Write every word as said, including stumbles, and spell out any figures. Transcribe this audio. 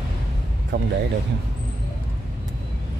Không để được ha.